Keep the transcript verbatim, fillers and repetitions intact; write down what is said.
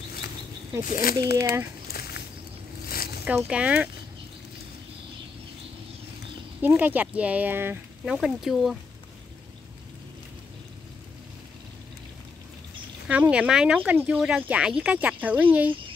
Hai chị em đi câu cá, dính cá chạch về nấu canh chua. Không, ngày mai nấu canh chua rau chạy với cá chạch thử Nhi.